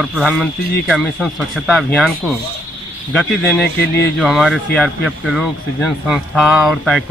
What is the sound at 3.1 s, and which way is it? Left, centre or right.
Speech, centre.